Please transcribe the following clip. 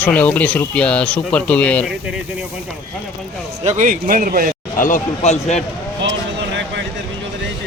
119 રૂપિયા સુપર તુવેર. એક મહેન્દ્રભાઈ. હાલો કૃપાલ શેઠ.